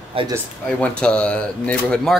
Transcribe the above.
I went to neighborhood market.